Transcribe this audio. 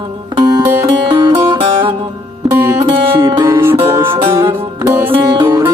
1, 2, 5, boş 1, la, si, do, re.